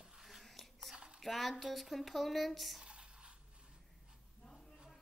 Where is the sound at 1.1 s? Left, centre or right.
Centre.